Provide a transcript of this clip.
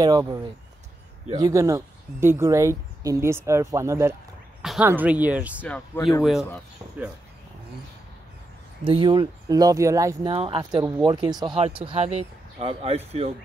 Get over it. Yeah. You're gonna be great in this earth for another 100 years. Yeah, You will. Left. Yeah. Do you love your life now after working so hard to have it? I feel